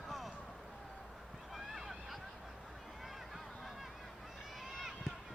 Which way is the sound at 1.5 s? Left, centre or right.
Centre.